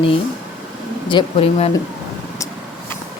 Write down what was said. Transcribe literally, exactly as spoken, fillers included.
যে পরিমাণ।